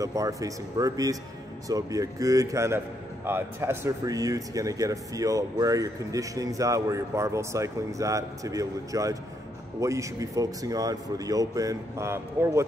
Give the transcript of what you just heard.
The bar facing burpees. So it'll be a good kind of tester for you to kind of get a feel of where your conditioning's at, where your barbell cycling's at, to be able to judge what you should be focusing on for the open, or what.